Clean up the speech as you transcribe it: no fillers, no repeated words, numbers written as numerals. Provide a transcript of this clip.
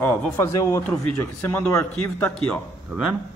Ó, vou fazer o outro vídeo aqui. Você mandou o arquivo, tá aqui, ó. Tá vendo?